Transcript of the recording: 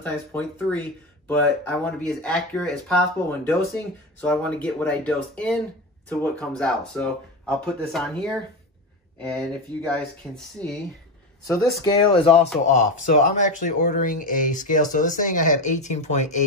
Sometimes 0.3, but I want to be as accurate as possible when dosing. So I want to get what I dose in to what comes out. So I'll put this on here, and if you guys can see, so this scale is also off. So I'm actually ordering a scale. So this thing I have 18.8.